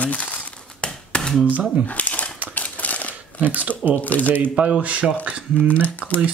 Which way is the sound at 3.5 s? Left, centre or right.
Right.